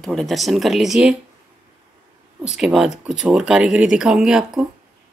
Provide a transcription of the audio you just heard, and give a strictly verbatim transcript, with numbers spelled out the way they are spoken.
थोड़े दर्शन कर लीजिए, उसके बाद कुछ और कारीगरी दिखाऊंगी आपको।